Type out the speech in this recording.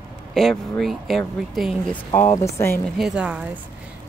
Everything is all the same in his eyes.